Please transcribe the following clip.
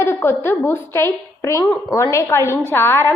கொத்து, push type spring, 1.25 inch ஆரம்.